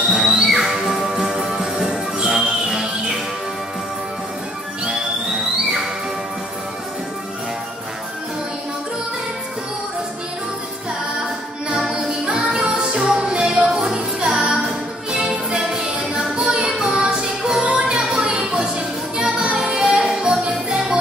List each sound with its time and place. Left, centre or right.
0.1 s music: centre
0.5 s music: centre
11.9 s music: centre
19.6 s music: centre
19.9 s music: right